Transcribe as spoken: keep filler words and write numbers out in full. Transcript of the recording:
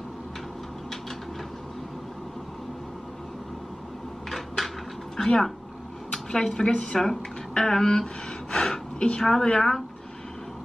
Ach ja, vielleicht vergesse ich's ja. Ähm, ich habe ja